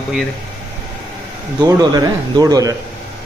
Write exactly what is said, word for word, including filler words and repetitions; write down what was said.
ये दो डॉलर हैं, दो डॉलर।